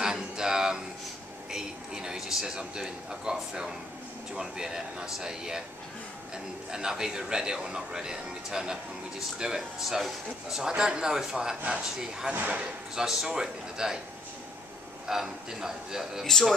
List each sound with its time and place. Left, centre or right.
0.0 s a sound: centre
1.5 s a man's voice: centre
12.4 s speech: right
12.9 s speech: centre
15.0 s speech: centre
16.3 s speech: centre